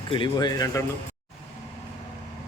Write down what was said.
കിളി പോയ രണ്ടെണ്ണം.